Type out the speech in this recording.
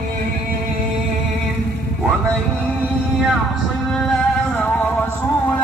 ومن يعص الله ورسوله.